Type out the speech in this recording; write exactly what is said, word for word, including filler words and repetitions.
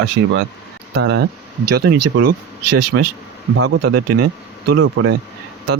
আশীর্বাদ। তারা যত নিচে পড়ুক, শেষমেশ ভাগ্য তাদের টেনে তোলে উপরে। তাদের।